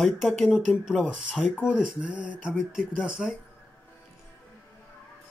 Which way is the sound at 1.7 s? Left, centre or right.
Centre.